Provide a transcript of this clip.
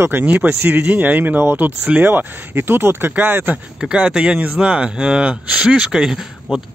Только не посередине, а именно вот тут слева. И тут вот какая-то, я не знаю, шишкой вот.